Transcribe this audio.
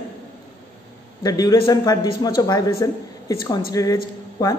The duration for this much of vibration is considered as 1.